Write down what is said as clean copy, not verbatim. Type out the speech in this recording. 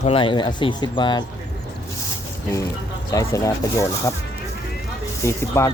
ท่าไหร่เอ่ยเอา40 บาท นี่ใช้สนาประโยชน์นะครับ40 บาท